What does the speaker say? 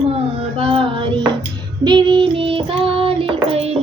बारी देवीने काली.